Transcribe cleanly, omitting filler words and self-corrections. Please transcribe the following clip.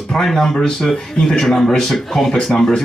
Prime numbers, integer numbers, complex numbers.